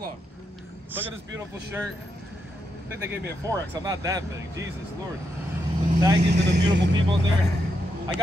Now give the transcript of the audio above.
Look at this beautiful shirt. I think they gave me a 4X. I'm not that big. Jesus Lord. Thank you to the beautiful people in there. I got